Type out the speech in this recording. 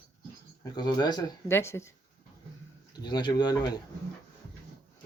Я казав 10, 10. Тоді значить буде Альоні.